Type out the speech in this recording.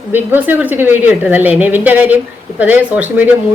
Big ബോസിനെ കുറിച്ചൊരു video ഇട്ടിരുന്നല്ലേ നെവിന്റെ കാര്യം. ഇപ്പം അതേ സോഷ്യൽ മീഡിയ.